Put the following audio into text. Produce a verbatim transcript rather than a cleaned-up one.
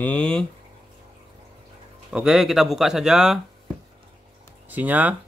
Ini. Oke, kita buka saja isinya.